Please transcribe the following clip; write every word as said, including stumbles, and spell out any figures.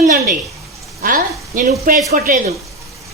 ఉందండి. నేను ఉప్పు వేసుకోవట్లేదు.